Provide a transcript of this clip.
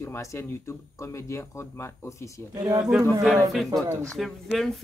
Sur ma chaîne YouTube, Comédien Rodman Officiel. Je vous invite.